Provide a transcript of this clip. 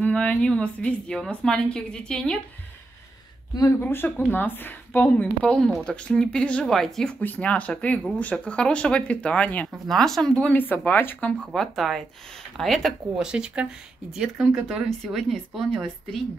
Они у нас везде. У нас маленьких детей нет, но игрушек у нас полным-полно. Так что не переживайте. И вкусняшек, и игрушек, и хорошего питания. В нашем доме собачкам хватает. А это кошечка и деткам, которым сегодня исполнилось 3